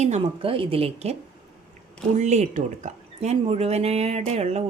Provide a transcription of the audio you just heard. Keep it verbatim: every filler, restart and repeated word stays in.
ഇനി നമുക്ക് ഇതിലേക്ക് ഉള്ളി ഇട്ട് കൊടുക്കാം. ഞാൻ മുഴുവനോടെയുള്ള.